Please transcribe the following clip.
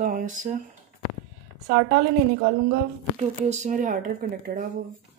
इससे साटा वाले नहीं निकालूंगा क्योंकि उससे मेरी hard drive connected है, वो।